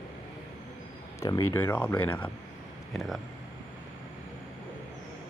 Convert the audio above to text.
จะมีโดยรอบเลยนะครับ เห็นนะครับ